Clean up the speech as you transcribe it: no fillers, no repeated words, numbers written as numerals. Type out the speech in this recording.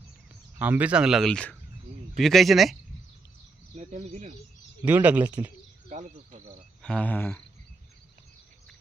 आंबे चांगले लागलेत. विकायचे नाही? नाही, त्यांनी दिले ना. देऊन टाकले असतील. कालच होता. हां हां.